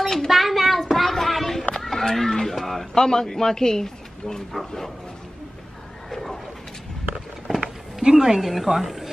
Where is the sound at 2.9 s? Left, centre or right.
Left.